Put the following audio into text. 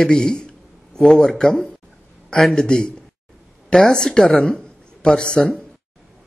Be overcome and the taciturn person.